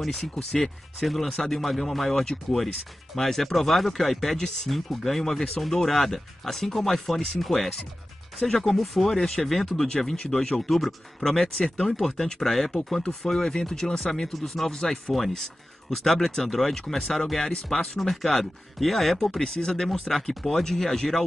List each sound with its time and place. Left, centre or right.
0.0 s speech: centre
10.1 s speech: centre
10.7 s speech: centre
15.1 s speech: centre
19.4 s speech: centre
19.8 s speech: centre